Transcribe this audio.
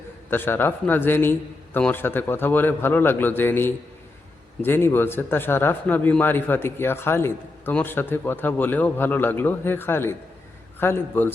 তাশারাফনা jenny, তোমার সাথে কথা বলে ভালো লাগলো জেনি। জেনি বলছে, তাশারাফনা বি মারিফাতিক ইয়া খালিদ, তোমার সাথে কথা বলেও ভালো লাগলো হে খালিদ। খালিদ বলছে।